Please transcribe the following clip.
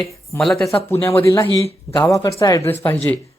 मला त्याचा पुण्यामधील नाही, गावाकडचा ॲड्रेस पाहिजे.